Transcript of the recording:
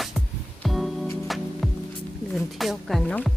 เดินเที่ยวกันเนาะ